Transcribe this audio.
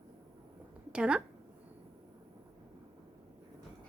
괜찮아?